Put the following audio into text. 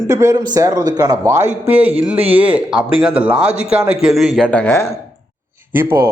ரெண்டு பேரும் சேர்றதுக்கான வாய்ப்பே இல்லையே அப்படிங்கிற அந்த லாஜிக்கான கேள்வியும் கேட்டாங்க. இப்போ.